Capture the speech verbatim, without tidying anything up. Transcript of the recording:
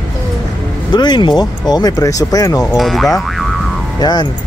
Biruin mo, oh, may presyo pa yan, oh, oh, di ba? Yan.